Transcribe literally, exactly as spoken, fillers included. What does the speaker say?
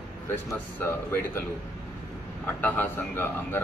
Christmas వేడుకలు అట్టహాసంగా అంగరంగ.